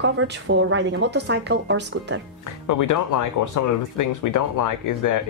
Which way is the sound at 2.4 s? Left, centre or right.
Left.